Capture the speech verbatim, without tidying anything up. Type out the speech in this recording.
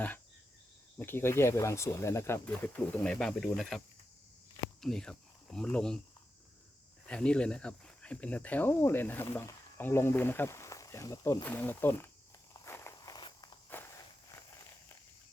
เมื่อกี้ก็แยกไปบางส่วนแล้วนะครับ เดี๋ยวไปปลูกตรงไหนบ้างไปดูนะครับ นี่ครับ ผมลง แถวนี้เลยนะครับ ให้เป็นแถวเลยนะครับ ลองลองลงดูนะครับอย่างละต้นอย่างละต้น